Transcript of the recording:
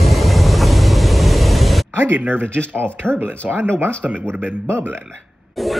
I get nervous just off turbulence, so I know my stomach would have been bubbling.